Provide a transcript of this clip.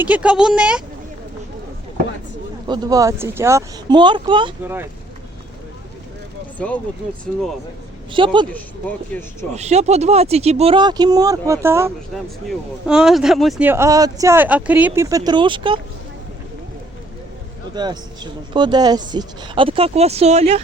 Які кавуни? По 20. А морква? Вибирайте. Все в одну ціну. Все по, Поки що. все по 20, і бурак, і морква, так? Ждемо снігу. А, ждемо сніг. А ця, а кріп і петрушка? По 10 ще може. По 10. А така квасоля?